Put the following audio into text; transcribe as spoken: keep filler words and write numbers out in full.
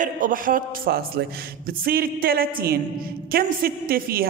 وبحط فاصلة، بتصير الثلاثين كم ستة فيها؟